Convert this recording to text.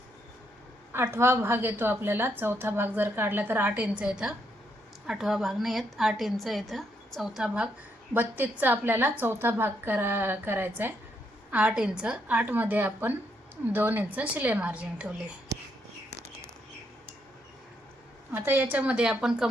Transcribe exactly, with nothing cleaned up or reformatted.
आठवा भाग येतो आपल्याला. चौथा भाग जर काढला तर आठ इंच येतं, आठवा भाग नाही येत, आठ इंच येतं. चौथा भाग बत्तीसचा आपल्याला चौथा भाग करा करायचा आहे आठ इंच. आठमध्ये आपण दोन इंच शिलाई मार्जिन ठेवले. आता याच्यामध्ये आपण.